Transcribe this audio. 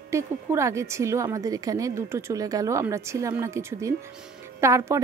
কুকুর আগে ছিল আমাদের এখানে, দুটো চলে গেল, আমরা ছিলাম না কিছুদিন। তারপরে।